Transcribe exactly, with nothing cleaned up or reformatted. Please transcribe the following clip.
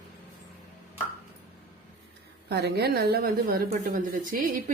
பாருங்க, நல்லா வந்து வறுபட்டு வந்துடுச்சு. இப்போ.